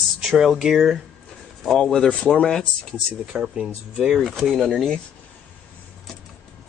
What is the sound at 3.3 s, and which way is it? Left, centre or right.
Speech, centre.